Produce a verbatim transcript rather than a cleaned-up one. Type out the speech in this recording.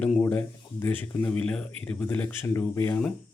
കൂടെ ഉദ്ദേശിക്കുന്ന വില ഇരുപത് ലക്ഷം രൂപയാണ്.